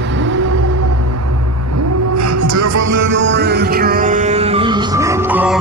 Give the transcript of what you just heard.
Devil in a red dress.